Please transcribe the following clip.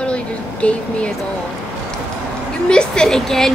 Literally just gave me a goal. You missed it again.